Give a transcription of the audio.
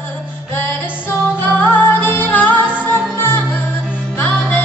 Elle s'en va dire à sa mère, ma.